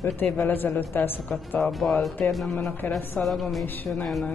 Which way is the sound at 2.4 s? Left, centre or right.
Centre.